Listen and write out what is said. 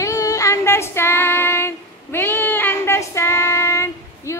Will understand, will understand. You.